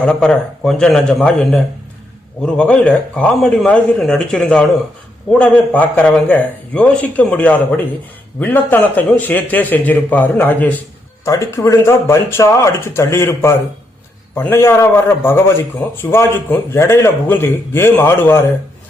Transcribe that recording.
அலப்பற கொஞ்சம் நஞ்சமா என்ன? ஒரு வகையில் காமெடி மாதிரி நடிச்சிருந்தாலும் கூடவே பார்க்கறவங்க யோசிக்க முடியாதபடி வில்லத்தனத்தையும் சேர்த்தே செஞ்சிருப்பாரு நாகேஷ். தடுக்கி விழுந்தா பஞ்சா அடிச்சு தள்ளியிருப்பாரு. பண்ணையாரா வர்ற பகவதிக்கும் சிவாஜிக்கும் இடையில புகுந்து கேம் ஆடுவாரு.